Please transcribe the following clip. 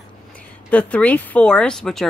The 3 4s, which are